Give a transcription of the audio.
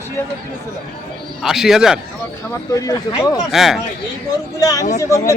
80,000? আমার খামার তৈরি হয়েছে তো। হ্যাঁ। এই গরুগুলো আমি যে গরুগুলো।